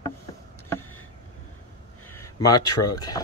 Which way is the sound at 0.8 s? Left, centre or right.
Left.